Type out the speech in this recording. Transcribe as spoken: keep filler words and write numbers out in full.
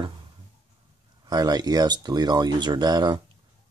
Highlight yes, delete all user data.